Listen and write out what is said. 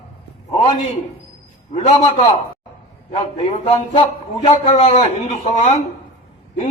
भवानी, विडामाता या दैवतांचा पूजा करणारा हिंदू समाज.